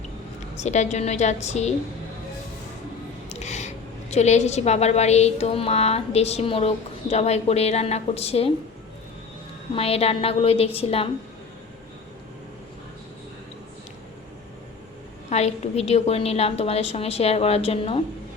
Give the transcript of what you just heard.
সেটার জন্য যাচ্ছি। চলে এসেছি বাবার বাড়ি। এই তো মা দেশি মোরগ জবাই করে রান্না করছে। মায়ের রান্নাগুলোই দেখছিলাম আর একটু ভিডিও করে নিলাম তোমাদের সঙ্গে শেয়ার করার জন্য।